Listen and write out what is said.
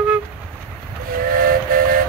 (no speech)